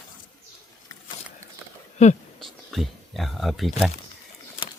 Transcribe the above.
พี่ เอาพี่กัน